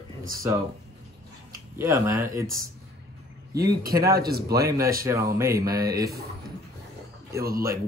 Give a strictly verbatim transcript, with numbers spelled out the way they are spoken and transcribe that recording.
So, yeah, man, it's, you cannot just blame that shit on me, man. If it was like